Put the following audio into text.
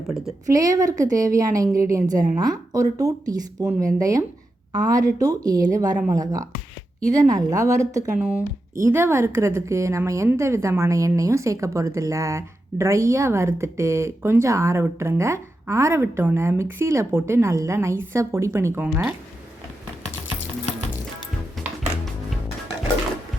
ஃப்ளேவருக்கு தேவையான இன்க்ரீடியன்ட்ஸ் என்னென்னா, ஒரு 2 டீஸ்பூன் வெந்தயம், 6 to 7 வரமிளகா. இதை நல்லா வறுத்துக்கணும். இதை வறுக்கிறதுக்கு நம்ம எந்த விதமான எண்ணெயும் சேர்க்க போகிறதில்ல. ட்ரையாக வறுத்துட்டு கொஞ்சம் ஆற விட்டுருங்க. ஆற விட்டோன்னே மிக்சியில் போட்டு நல்லா நைஸாக பொடி பண்ணிக்கோங்க.